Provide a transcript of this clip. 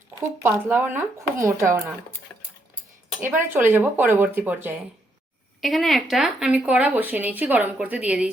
খুব পাতলাও না, খুব মোটাও না। এবারে চলে যাব পরবর্তী পর্যায়ে। এখানে একটা আমি কড়া বসিয়ে নিয়েছি, গরম করতে দিয়ে দিয়েছি।